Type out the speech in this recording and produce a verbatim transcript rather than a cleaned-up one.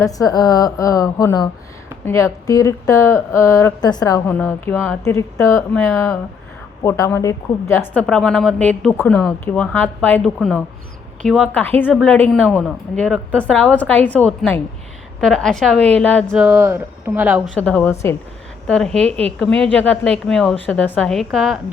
होणं म्हणजे अतिरिक्त रक्तस्राव होणं किंवा अतिरिक्त म पोटामध्ये खूप जास्त प्रमाणामध्ये दुखणं किंवा हातपाय दुखणं किंवा काहीच ब्लडिंग न होणं, म्हणजे रक्तस्रावच काहीच होत नाही, तर अशा वेळेला जर तुम्हाला औषध हवं असेल तर हे एकमेव जगातलं एकमेव औषध असं आहे का.